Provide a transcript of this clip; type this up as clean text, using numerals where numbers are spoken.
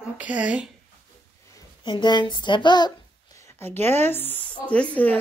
Okay. And then step up. I guess this is.